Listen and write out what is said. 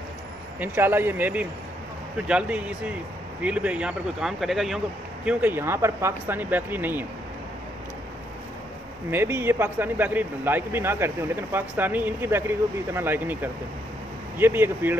इंशाल्लाह ये मैं भी तो जल्दी इसी फील्ड में यहाँ पर कोई काम करेगा, क्योंकि यहाँ पर पाकिस्तानी बेकरी नहीं है। मैं भी ये पाकिस्तानी बेकरी लाइक भी ना करते हूँ, लेकिन पाकिस्तानी इनकी बेकरी को भी इतना लाइक नहीं करते। ये भी एक फील्ड।